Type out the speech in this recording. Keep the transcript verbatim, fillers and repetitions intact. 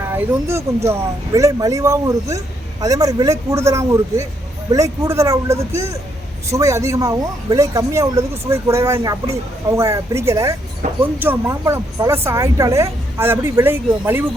இது வந்து கொஞ்சம் விலை மலிவாகவும் இருக்குது, அதே மாதிரி விலை கூடுதலாகவும் இருக்குது. விலை கூடுதலாக உள்ளதுக்கு சுவை அதிகமாகவும், விலை கம்மியாக உள்ளதுக்கு சுவை குறைவாக. அப்படி அவங்க பிரிக்கலை. கொஞ்சம் மாம்பழம் பழசு ஆயிட்டாலே அது அப்படி விலை மலிவு.